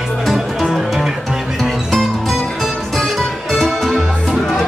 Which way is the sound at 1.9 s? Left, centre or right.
Centre.